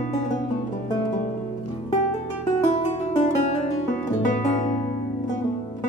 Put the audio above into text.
(no speech)